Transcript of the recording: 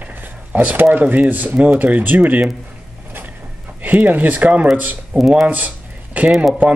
As part of his military duty, he and his comrades once came upon